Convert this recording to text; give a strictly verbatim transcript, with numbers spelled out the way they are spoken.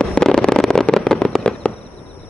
(no speech)